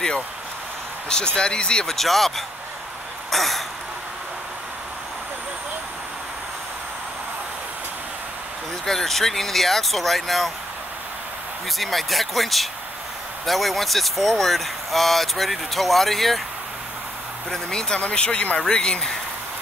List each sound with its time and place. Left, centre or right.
1.0 s speech: centre
1.9 s speech: centre
3.3 s throat clearing: centre
8.8 s speech: centre
11.8 s speech: centre
17.5 s speech: centre